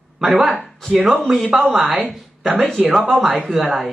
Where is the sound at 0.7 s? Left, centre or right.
Centre.